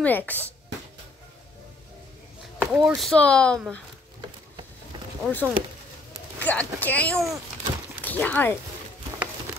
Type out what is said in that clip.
Mix. Or some goddamn, God.